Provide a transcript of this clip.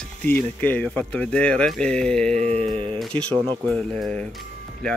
Settine che vi ho fatto vedere, e ci sono quelle le